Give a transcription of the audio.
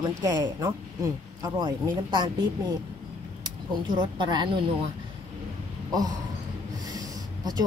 มันแก่เนาะ อร่อยมีน้ำตาลปี๊บมี ผงชูรสปลาร้านัวๆ โอ้ ป้าโจ